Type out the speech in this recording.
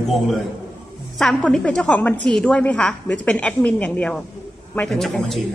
งงเลย สามคนนี้เป็นเจ้าของบัญชีด้วยไหมคะ หรือจะเป็นแอดมินอย่างเดียวหมายถึง เป็นเจ้าของบัญชี。